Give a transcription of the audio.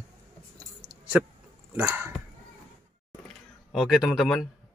Sip. Dah. Oke teman-teman.